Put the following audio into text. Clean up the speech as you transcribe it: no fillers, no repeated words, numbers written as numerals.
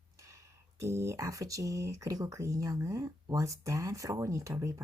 The effigy, 그리고 그 인형은 was then thrown into the river.